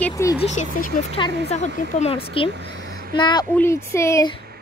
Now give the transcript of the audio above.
Dziś jesteśmy w Czarnym Zachodniopomorskim na ulicy.